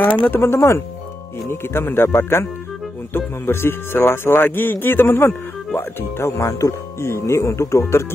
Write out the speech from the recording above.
Banget teman-teman. Ini kita mendapatkan untuk membersih sela-sela gigi teman-teman. Wadidaw, mantul. Ini untuk dokter.